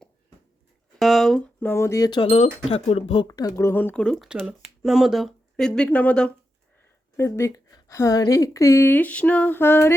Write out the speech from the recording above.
দাও নম দিয়ে চলো, ঠাকুর ভোগটা গ্রহণ করুক। চলো নম দাও ঋত্বিক, নম দাও ঋত্বিক। হরে কৃষ্ণ হরে।